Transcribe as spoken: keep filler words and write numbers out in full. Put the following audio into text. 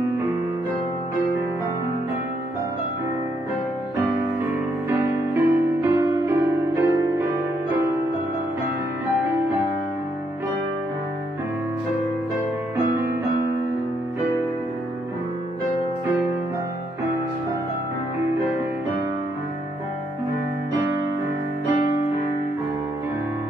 (no speech)